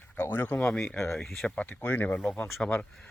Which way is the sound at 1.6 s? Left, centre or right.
Left.